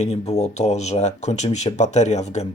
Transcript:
Było to, że kończy mi się bateria w Game.